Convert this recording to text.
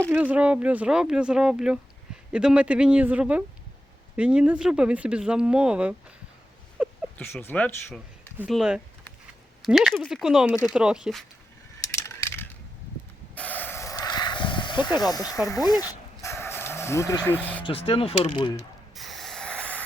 Зроблю, зроблю, зроблю, зроблю. І думаєте, він її зробив? Він її не зробив, він собі замовив. То що, зле чи що? Зле. Ні, щоб зекономити трохи. Що ти робиш? Фарбуєш? Внутрішню частину фарбую.